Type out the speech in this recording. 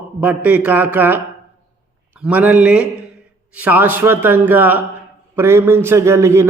బట్టి కాక మనల్ని శాశ్వతంగా ప్రేమించగలిగిన.